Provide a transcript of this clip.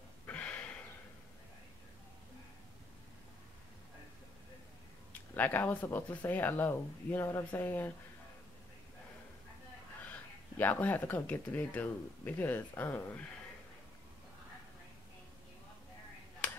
Like I was supposed to say hello. You know what I'm saying? Y'all gonna have to come get the big dude because.